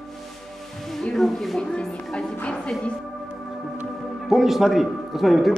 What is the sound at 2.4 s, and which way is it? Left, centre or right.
Music, left.